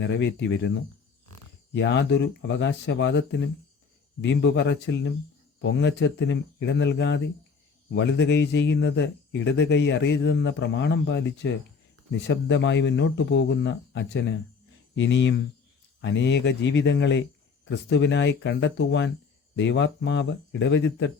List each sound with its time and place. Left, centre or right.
0.0 s a man's voice: left